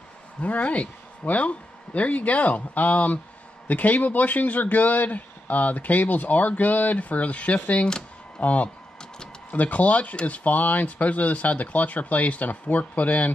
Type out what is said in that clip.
All right, well, there you go. The cable bushings are good. The cables are good for the shifting. The clutch is fine. Supposedly this had the clutch replaced and a fork put in.